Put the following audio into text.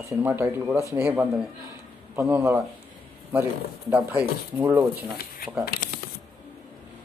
Cinema title కూడా స్నేహబంధమే. 1973లో వచ్చిన ఒక.